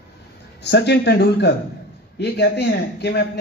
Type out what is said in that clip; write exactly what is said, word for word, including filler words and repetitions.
सचिन तेंदुलकर ये कहते हैं कि मैं अपने।